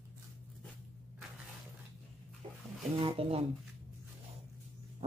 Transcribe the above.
Tingnan natin yan.